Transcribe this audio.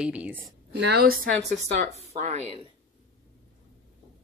Babies. Now it's time to start frying.